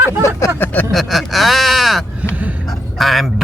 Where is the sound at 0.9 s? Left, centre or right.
Centre.